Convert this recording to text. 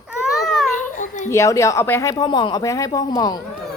เดี๋ยวเดี๋ยวเอาไปให้พ่อมองเอาไปให้พ่อมอง